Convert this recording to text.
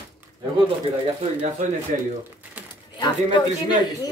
Εγώ το πήρα, γι' αυτό είναι τέλειο. Γιατί είμαι τρισμέγιστος.